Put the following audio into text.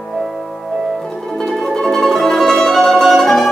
(no speech)